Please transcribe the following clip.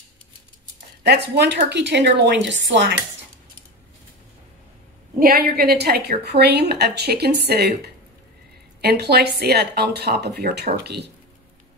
That's one turkey tenderloin just sliced. Now you're going to take your cream of chicken soup and place it on top of your turkey.